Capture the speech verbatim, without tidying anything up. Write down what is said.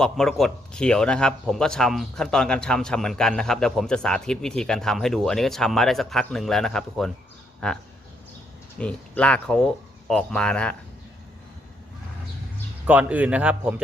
กมรกตเขียวนะครับ ผมก็ชำขั้นตอนการชำชำเหมือนกันนะครับเดี๋ยวผมจะสาธิตวิธีการทำให้ดู อันนี้ก็ชำมาได้สักพักหนึ่งแล้วนะครับ ทุกคนฮะ นี่รากเขาออกมานะฮะ ก่อนอื่นนะครับผม